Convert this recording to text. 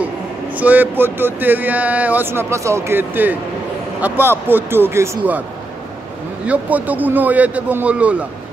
So ye poto te, rien wasu na place aoke te. Apa poto okesu wapi? Yo poto kuna oye te, bongo lola.